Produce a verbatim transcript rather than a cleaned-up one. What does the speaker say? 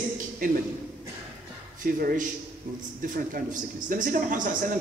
In Medina, feverish, with different kind of sickness. The Messenger Muhammad.